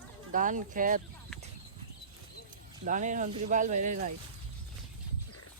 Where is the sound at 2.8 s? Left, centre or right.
Centre.